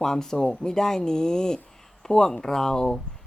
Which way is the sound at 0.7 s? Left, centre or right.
Centre.